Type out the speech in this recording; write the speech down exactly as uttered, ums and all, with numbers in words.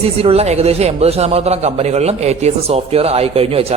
C സിയിലുള്ള ഏകദേശം എൺപത് ശതമാനത്തോളം കമ്പനികളിലും A T S software ആയി കഴിഞ്ഞു. എച്ച്.